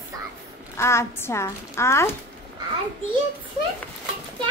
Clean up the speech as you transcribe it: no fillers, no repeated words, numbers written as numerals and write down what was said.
আচ্ছা, আর দিয়েছে একটা।